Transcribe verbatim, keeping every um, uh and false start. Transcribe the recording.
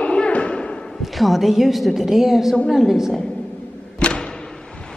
Ja, det är ljust ute. Det är solen lyser.